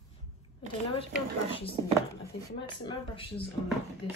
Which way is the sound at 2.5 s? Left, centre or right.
Centre.